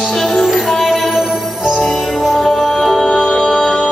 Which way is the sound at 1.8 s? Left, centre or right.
Centre.